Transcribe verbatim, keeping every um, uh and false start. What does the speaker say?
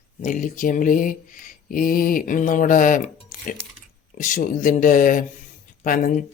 നെല്ലിക്കമ്മിൽ ഈ നമ്മുടെ ഇതിന്റെ പന.